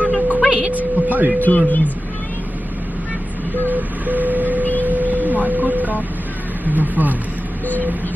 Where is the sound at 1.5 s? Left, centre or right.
Left.